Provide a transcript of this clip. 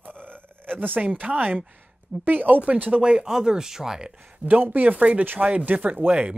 At the same time, be open to the way others try it. Don't be afraid to try a different way.